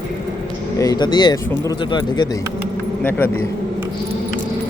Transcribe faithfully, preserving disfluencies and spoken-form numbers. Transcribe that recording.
এইটা দিয়ে সৌন্দর্যটা ঢেকে দেই ন্যাকড়া দিয়ে।